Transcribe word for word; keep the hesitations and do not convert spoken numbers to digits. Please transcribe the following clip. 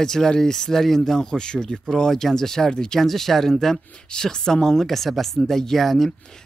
İzləyiciləri, sizləri yenidən xoş gördük. Bura Gəncə şəhəridir. Gəncə şəhərində Şıx Zamanlı qəsəbəsində, yəni